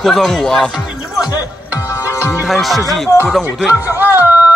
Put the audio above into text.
锅庄舞啊，银滩世纪锅庄舞队。